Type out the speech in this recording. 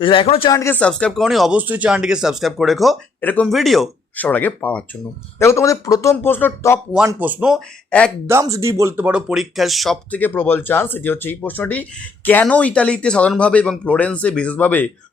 তো যারা এখনও চ্যানেলটিকে সাবস্ক্রাইব করনি, অবশ্যই চ্যানেলটিকে সাবস্ক্রাইব করে রেখো এরকম ভিডিও সবার আগে পাওয়ার জন্য। দেখো, তোমাদের প্রথম প্রশ্ন, টপ 1 প্রশ্ন, একদম যদি বলতে পারো পরীক্ষার সব থেকে প্রবল চান্স, এটি হচ্ছে এই প্রশ্নটি, কেন ইতালিতে সাধারণভাবে এবং ফ্লোরেন্সে বিশেষভাবে